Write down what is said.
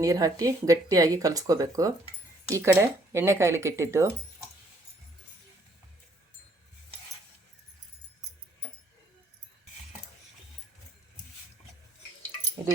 ನೀರು ಹಾಕಿ ಗಟ್ಟಿಯಾಗಿ ಕಲಿಸ್ಕೋಬೇಕು. ಈ ಕಡೆ ಎಣ್ಣೆ ಕಾಯಲಿಕ್ಕೆ ಇಟ್ಟಿದ್ದು. ಇದು.